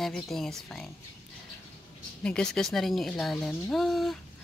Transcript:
Everything is fine. May gasgas na rin yung ilalim. Ah.